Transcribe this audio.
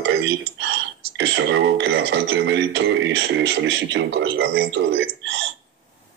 Pedir que se revoque la falta de mérito y se solicite un procesamiento de.